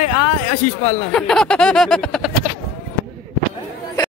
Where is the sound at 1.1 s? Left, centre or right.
Centre.